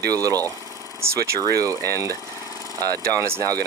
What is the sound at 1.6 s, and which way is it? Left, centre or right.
Speech, right.